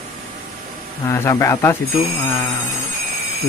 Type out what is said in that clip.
Nah, sampai atas itu.